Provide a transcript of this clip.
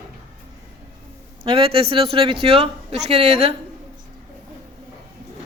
Evet Esila, süre bitiyor. 3 kere 7.